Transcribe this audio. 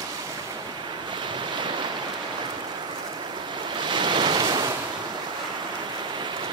(no speech)